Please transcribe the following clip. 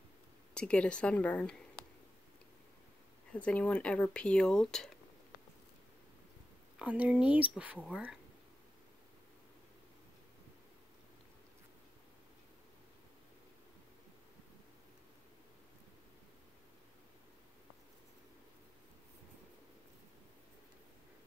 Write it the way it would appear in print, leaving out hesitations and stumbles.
to get a sunburn. Has anyone ever peeled on their knees before?